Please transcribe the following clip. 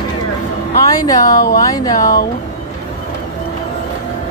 I know, I know.